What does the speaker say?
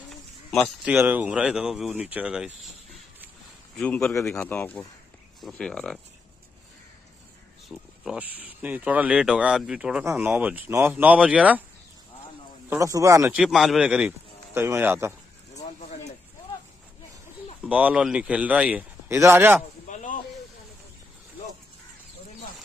मस्ती कर घूम रहा है। देखो व्यू नीचे का गाइस, जूम करके दिखाता हूँ आपको कैसे आ रहा है। रोशनी थोड़ा लेट होगा आज भी, थोड़ा ना 9 बज गया ना, थोड़ा सुबह आना चाहिए 5 बजे करीब, तभी मजा आता। बॉल वॉल नहीं खेल रहा ये, इधर आ जा।